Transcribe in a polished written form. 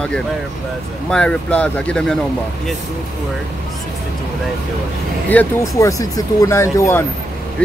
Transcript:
Again. Myrie Plaza. Myrie Plaza. Give them your number. 824-6291. 824-6291.